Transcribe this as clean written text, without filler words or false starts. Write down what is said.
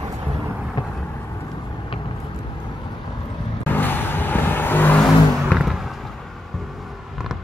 (no speech)